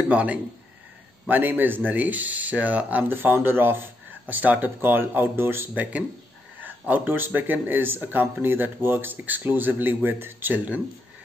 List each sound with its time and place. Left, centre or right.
0.1 s speech: right